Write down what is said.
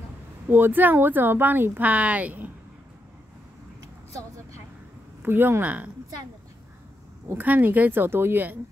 我这样我怎么帮你拍？走着拍。不用啦。你站着拍。我看你可以走多远。